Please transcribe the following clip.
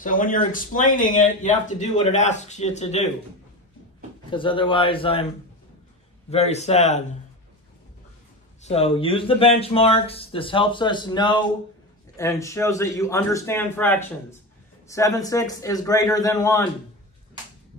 So when you're explaining it, you have to do what it asks you to do, because otherwise I'm very sad. So use the benchmarks. This helps us know and shows that you understand fractions. 7/6 is greater than 1.